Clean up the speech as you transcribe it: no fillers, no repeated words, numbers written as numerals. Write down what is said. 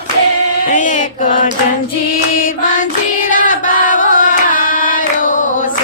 એક જંજીર મંજીરા બાવો.